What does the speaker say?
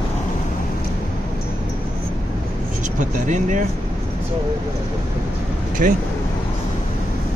Just put that in there. Okay.